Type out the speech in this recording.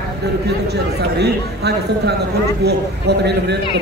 រូបភាពទៅជាអនុស្សាវរីយ៍ហើយក៏សូមថ្លែងអំណរគុណចំពោះវត្តមានរំរៀន។